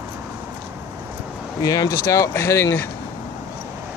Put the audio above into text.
Yeah, I'm just out heading.